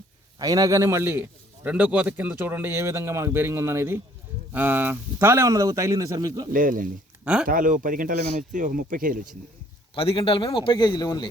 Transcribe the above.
అయినా కానీ మళ్ళీ రెండో కోత కింద చూడండి ఏ విధంగా మనకు బేరింగ్ ఉందనేది. తాళే ఉన్నది తగిలింది సార్ మీకు? లేదులేండి. ఆ? తాలు 10 క్వింటాల మీద వచ్చి ఒక 30 కేజీలు వచ్చింది. 10 క్వింటాల మీద 30 కేజీలు ఓన్లీ.